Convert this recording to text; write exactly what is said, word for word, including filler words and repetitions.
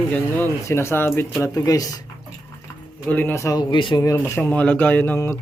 Ganun, sinasabit pala to guys. Galing na sa guys, so meron pa siyang mga lagayan ng.